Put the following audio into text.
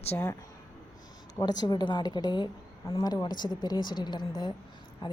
உடச்சி விடுவேன் அடிக்கடி. அந்த மாதிரி உடச்சது பெரிய செடியிலேருந்து. அது.